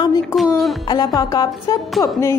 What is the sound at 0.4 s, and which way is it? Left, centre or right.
Music, centre.